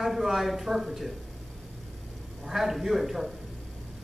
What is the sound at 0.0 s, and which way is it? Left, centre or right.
Speech, centre.